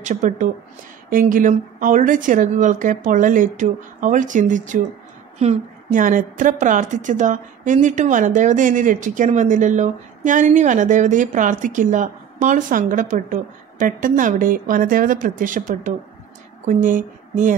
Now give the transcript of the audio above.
രക്ഷപ്പെട്ടു. എങ്കിലും അവളുടെ ചിറകുകൾക്ക് പൊള്ളലേറ്റു. അവൾ ചിന്തിച്ചു, ഞാൻ എത്ര പ്രാർത്ഥിച്ചതാ, എന്നിട്ടും വനദേവത എന്നെ രക്ഷിക്കാൻ വന്നില്ലല്ലോ. ഞാനിനി വനദേവതയെ പ്രാർത്ഥിക്കില്ല. മാളു സങ്കടപ്പെട്ടു. പെട്ടെന്ന് അവിടെ വനദേവത പ്രത്യക്ഷപ്പെട്ടു. കുഞ്ഞെ, നീ